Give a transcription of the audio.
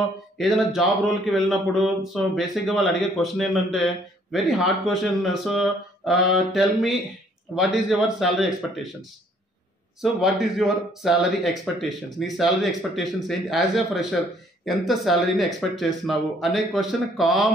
ఏదైనా జాబ్ రోల్కి వెళ్ళినప్పుడు సో బేసిక్గా వాళ్ళు అడిగే క్వశ్చన్ ఏంటంటే very hard question. So tell me what is your salary expectations. So what is your salary expectations, నీ శాలరీ ఎక్స్పెక్టేషన్స్ ఏంటి, as a fresher ఎంత శాలరీని ఎక్స్పెక్ట్ చేస్తున్నావు అనే క్వశ్చన్.